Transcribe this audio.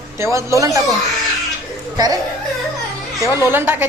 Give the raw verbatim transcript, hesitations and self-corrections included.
तेव्हा लोलन टाकून काय रे, तेव्हा लोलन टाकायची.